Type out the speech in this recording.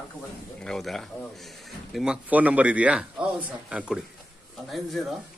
ಹೌದಾ? ನಿಮ್ಮ phone number ಇದೆಯಾ? ಹೌದು ಸರ್. ಹಾಂ, ಕೊಡಿ. 90.